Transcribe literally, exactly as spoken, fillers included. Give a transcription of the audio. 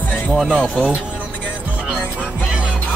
What's going on, fool?